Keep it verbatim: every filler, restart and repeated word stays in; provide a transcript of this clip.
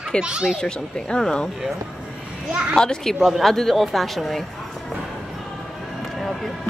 Kids bleach or something. I don't know. Yeah. I'll just keep rubbing. I'll do the old-fashioned way. Can I help you?